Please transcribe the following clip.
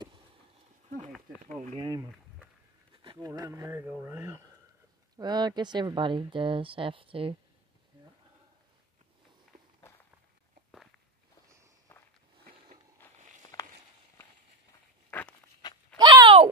I hate this little game of going around the merry-go-round. Well, I guess everybody does have to. Yeah. Go!